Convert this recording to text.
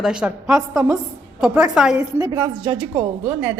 Arkadaşlar, pastamız Toprak sayesinde biraz cacık oldu. Neden?